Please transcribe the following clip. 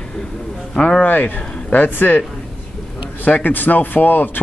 All right, that's it. Second snowfall of